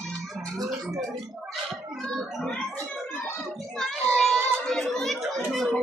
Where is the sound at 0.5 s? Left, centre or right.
Right.